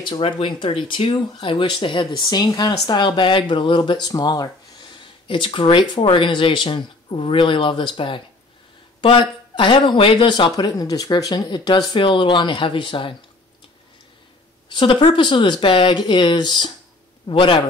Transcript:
It's a Redwing 32. I wish they had the same kind of style bag, but a little bit smaller. It's great for organization. Really love this bag. But I haven't weighed this. I'll put it in the description. It does feel a little on the heavy side. So the purpose of this bag is whatever.